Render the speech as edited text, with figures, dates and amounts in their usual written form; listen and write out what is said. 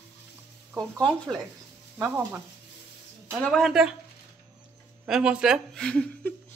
Con cornflakes. Más o menos. Bueno, pues, gente. Les mostré.